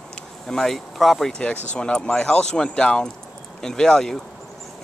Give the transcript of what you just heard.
And my property taxes went up. My house went down in value.